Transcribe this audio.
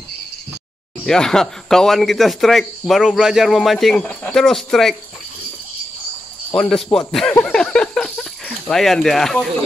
Ya, kawan kita strike, baru belajar memancing, terus strike on the spot. Layan dia.